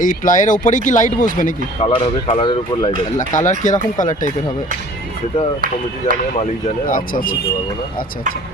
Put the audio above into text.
এই প্লাইয়ের ওপরেই কি লাইট বসবে নাকি? কালার হবে, কালারের উপর লাইট আছে। কালার কীরকম কালার টাইপের হবে? সেটা কমিটি জানে, মালিক জানে, আমরা বলতে পারবো না। আচ্ছা আচ্ছা।